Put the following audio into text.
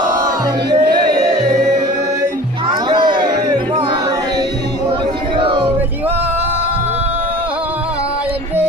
Siva.